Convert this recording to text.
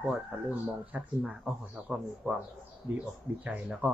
ก็จะเริ่มมองชัดขึ้นมาอ๋อเราก็มีความดีอกดีใจแล้วก็